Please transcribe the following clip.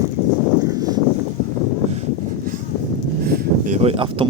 Його й авто.